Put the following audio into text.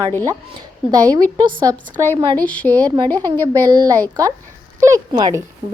ಮಾಡಿಲ್ಲ, ದಯವಿಟ್ಟು ಸಬ್ಸ್ಕ್ರೈಬ್ ಮಾಡಿ, ಶೇರ್ ಮಾಡಿ, ಹಾಗೆ bell icon click ಮಾಡಿ.